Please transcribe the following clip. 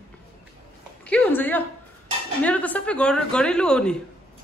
के हुन्छ यो? मेरो त सबै घरेलु हो नि।